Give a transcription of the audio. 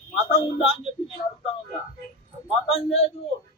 మతం ఉందా అని చెప్పి నేను అడుగుతా ఉన్నా. మతం లేదు.